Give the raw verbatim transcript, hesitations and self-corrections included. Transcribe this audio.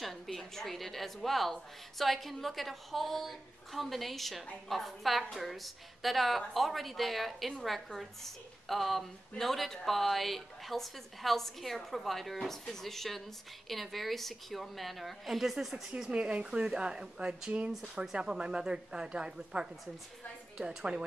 Being treated as well. So I can look at a whole combination of factors that are already there in records, um, noted by health healthcare providers, physicians, in a very secure manner. And does this, excuse me, include uh, uh, genes? For example, my mother uh, died with Parkinson's uh, twenty-one.